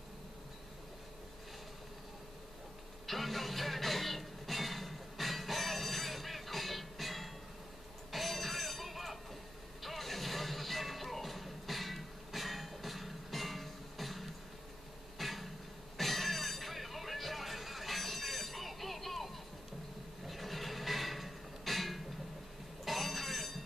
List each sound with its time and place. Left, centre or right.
3.1 s music: centre
8.1 s bicycle bell: centre
9.8 s music: centre
15.1 s a sound: centre
16.0 s vehicle: centre
20.2 s a sound: centre